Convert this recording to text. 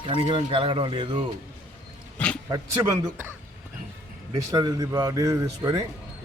కనికరం కలగడం లేదు. పచ్చి బంధు డిస్టర్బ్ డీజిల్ తీసుకొని.